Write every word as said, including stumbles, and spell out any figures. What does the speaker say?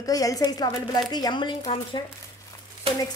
L சைஸில் அவைலபிளாக இருக்குது. எம்லையும் காமிச்சேன். So next.